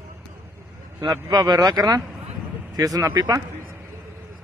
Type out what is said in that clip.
Es una pipa, ¿verdad, carnal? ¿Sí es una pipa?